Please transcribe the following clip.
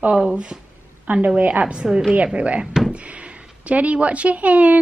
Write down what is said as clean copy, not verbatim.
of underwear absolutely everywhere. Jetty, watch your hand.